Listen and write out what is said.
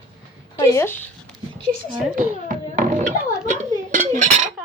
Hayır. Kesin sen ya. Hile var, ben de. Yok.